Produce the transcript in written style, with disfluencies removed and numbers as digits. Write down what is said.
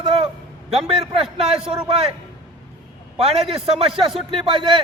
जो गंभीर प्रश्न आहे, स्वरूप आहे, पाण्याची समस्या सुटली पाहिजे.